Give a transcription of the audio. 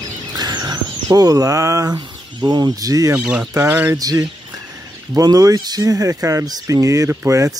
Olá, bom dia, boa tarde, boa noite. É Carlos Pinheiro, poeta.